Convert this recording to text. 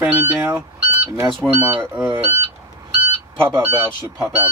Fanning down, and that's when my pop-out valve should pop out.